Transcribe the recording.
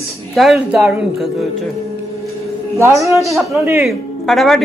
Just দারুণ খেতে হয়েছে, দারুণ হয়েছে স্বপ্নদি, ফাটাফাটি।